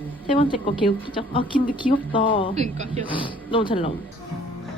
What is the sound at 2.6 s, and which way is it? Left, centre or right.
Speech, centre.